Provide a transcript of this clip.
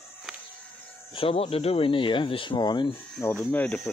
So what they're doing here this morning, or they made up a